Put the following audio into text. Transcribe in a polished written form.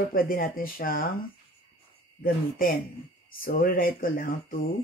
Pwede natin siyang gamitin. So, rewrite ko lang 2.